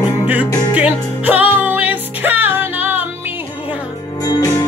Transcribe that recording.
When you can always count on me.